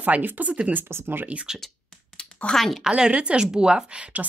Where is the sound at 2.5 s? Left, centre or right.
Centre.